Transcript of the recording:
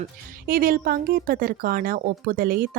இதில் பங்கேற்பதற்கான ஒப்புதலை